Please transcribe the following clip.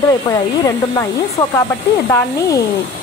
అయిపోయాయి, రెండు ఉన్నాయి. సో కాబట్టి దాన్ని